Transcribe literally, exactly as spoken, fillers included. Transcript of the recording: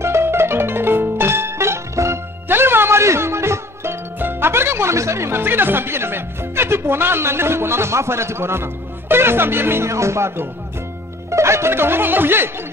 Jeli Mamadi a barika ŋɔnɔ misɛnnin na tigi de san bi yɛlɛmɛ e ti bɔnna na ne ti bɔnna na maa fa yɛrɛ ti bɔnna na tigi de san bi ye min ye anw b'a dɔn a ye tɔni ka wɔbɔ maaw ye.